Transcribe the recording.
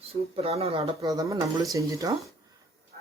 சூப்பரான ஒரு அடப்பிரதமன் நம்மளும் செஞ்சிட்டோம்.